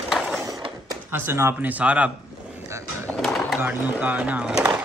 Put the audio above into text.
हसन आपने सारा गाड़ियों का ना।